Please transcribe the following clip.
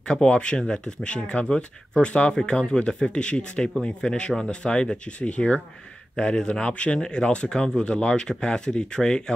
Couple options that this machine comes with. First off, it comes with the 50 sheet stapling finisher on the side that you see here. That is an option. It also comes with a large capacity tray.